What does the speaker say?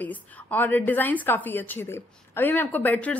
और डिजाइन काफी अच्छे थे। अभी मैं आपको बेडशीट।